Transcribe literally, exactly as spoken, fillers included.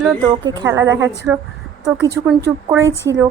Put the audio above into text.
তো ওকে খেলা দেখাচ্ছিলো, তো কিছুক্ষণ চুপ করেই ছিল।